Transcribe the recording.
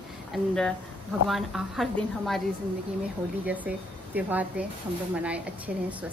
And भगवान हर दिन हमारी ज़िंदगी में होली जैसे त्यौहार दें, हम लोग मनाएं, अच्छे रहें, स्वस्थ।